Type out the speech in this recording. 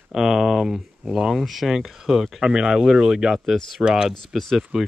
Long shank hook. I mean, I literally got this rod specifically